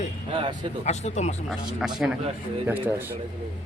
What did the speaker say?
হ্যাঁ, আসছে তো। আসছে তো মাসে মাসে। আসছে নাকি? আসছে।